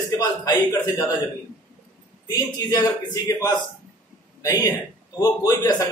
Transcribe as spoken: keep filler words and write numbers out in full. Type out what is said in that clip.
जिसके पास ढाई एकड़ से ज्यादा जमीन है। तीन चीजें अगर किसी के पास नहीं है तो वो कोई भी।